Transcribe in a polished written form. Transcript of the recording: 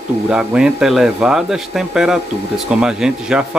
Aguenta elevadas temperaturas, como a gente já falou.